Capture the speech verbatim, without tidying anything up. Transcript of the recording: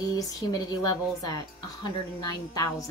Humidity levels at a hundred nine thousand.